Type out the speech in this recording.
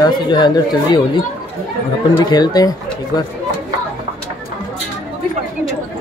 यहाँ से जो है अंदर चल रही है होली और अपन भी खेलते हैं एक बार।